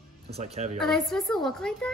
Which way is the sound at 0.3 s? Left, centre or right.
Right.